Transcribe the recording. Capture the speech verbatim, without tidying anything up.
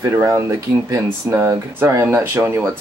Fit around the kingpin snug. Sorry I'm not showing you what's